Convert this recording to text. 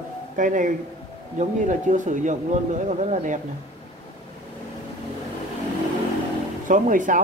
Cây này giống như là chưa sử dụng luôn, lưỡi còn rất là đẹp này. Số 16.